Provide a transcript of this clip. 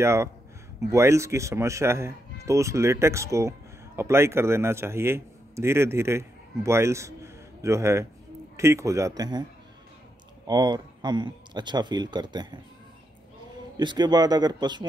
या बॉयल्स की समस्या है तो उस लेटेक्स को अप्लाई कर देना चाहिए। धीरे धीरे बॉयल्स जो है ठीक हो जाते हैं और हम अच्छा फील करते हैं। इसके बाद अगर पशुओं